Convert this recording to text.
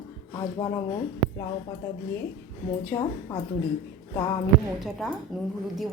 আজ বানাবো লাউ পাতা দিয়ে মোচা পাতুরি। তা আমি মোচাটা নুন হলুদ দিয়ে।